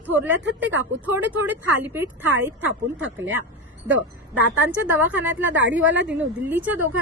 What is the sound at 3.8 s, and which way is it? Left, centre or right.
Speech, right.